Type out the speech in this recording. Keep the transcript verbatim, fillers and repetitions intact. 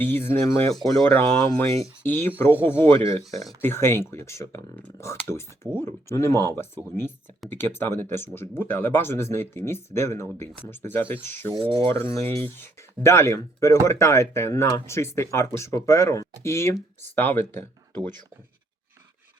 Різними кольорами і проговорюєте тихенько, якщо там хтось поруч. Ну, нема у вас свого місця. Такі обставини теж можуть бути, але бажано знайти місце, де ви наодинці. Можете взяти чорний. Далі перегортаєте на чистий аркуш паперу і ставите точку.